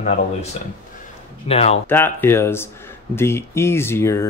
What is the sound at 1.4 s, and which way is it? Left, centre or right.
Speech, left.